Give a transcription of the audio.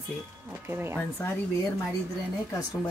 Okay bhaiya. ಒಂದ್ಸಾರಿ wear ಮಾಡಿದ್ರೇನೆ customer.